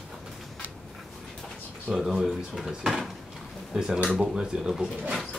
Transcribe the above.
So I don't know whether this book has it. There's another book. Where's the other book?